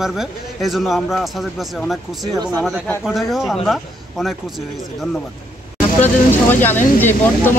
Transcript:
পারবে। এই জন্য আমরা সাজেকবাসী অনেক খুশি এবং আমাদের পক্ষ থেকেও আমরা অনেক খুশি হয়েছি। ধন্যবাদ। আপনারা সবাই জানেন যে বর্তমান।